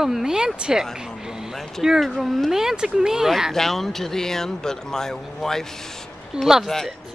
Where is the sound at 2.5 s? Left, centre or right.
Centre.